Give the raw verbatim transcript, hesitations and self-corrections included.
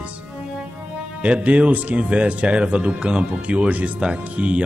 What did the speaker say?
É Deus quem veste a erva do campo que hoje está aqui e